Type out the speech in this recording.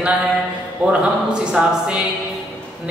है और हम उस हिसाब से।